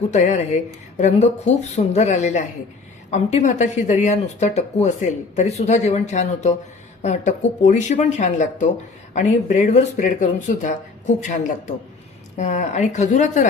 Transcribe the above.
तयार आहे. रंग खूप सुंदर आलेला आहे. आमटी भाताशी जरी हा नुसता टक्कू असेल तरीसुद्धा जेवण छान होतं. टक्कू पोळीशी पण छान लागतो आणि ब्रेडवर स्प्रेड करून सुद्धा खूप छान लागतो. आणि खजुराचं.